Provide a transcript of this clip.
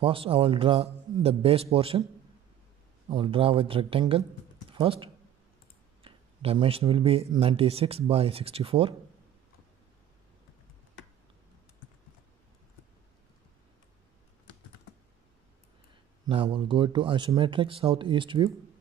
First I will draw the base portion. I will draw with rectangle first. Dimension will be 96 by 64. Now we'll go to isometric southeast view.